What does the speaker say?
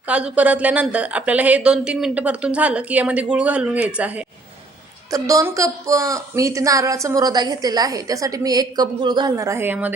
काजू परतल्यानंतर आपल्याला हे 2-3 मिनटं परतून झालं की यामध्ये गूळ घालून घ्यायचं आहे. तर 2 कप मी इथे नारळाचा मुरादा घेतलेला आहे, त्यासाठी मी 1 कप गूळ घालणार आहे यामध्ये.